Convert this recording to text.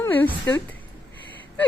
Ми ось тут. Ну,